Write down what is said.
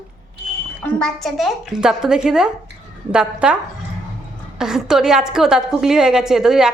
বাচ্চাদের। দাঁতটা দেখিয়ে দে, দাঁতটা। তোরই আজকেও দাঁত পুকলি হয়ে গেছে। তোর।